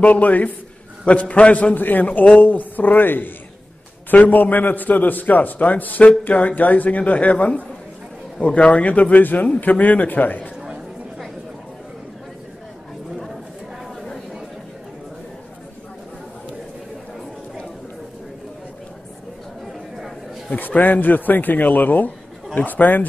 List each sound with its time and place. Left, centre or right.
0.0 s a man's voice: left
13.1 s chatter: centre
20.5 s a man's voice: left